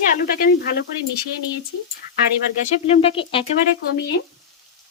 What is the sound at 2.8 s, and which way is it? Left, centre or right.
Speech, centre.